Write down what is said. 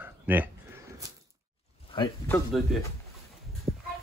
ね。はい、ちょっとどいて。